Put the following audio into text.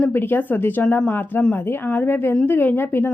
പിടിക്കാൻ ശ്രദ്ധിച്ചോണ്ടാൽ മാത്രം മതി. ആദ്യമേ വെന്ത് കഴിഞ്ഞാൽ പിന്നെ